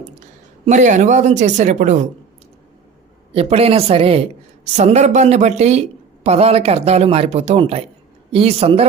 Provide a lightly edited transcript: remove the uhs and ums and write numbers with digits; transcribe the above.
మరి అనువాదం చేసేటప్పుడు ఎప్పుడైనా సరే సందర్భాన్ని బట్టి పదాలకు అర్థాలు మారిపోతూ ఉంటాయి. ఈ సందర్భ.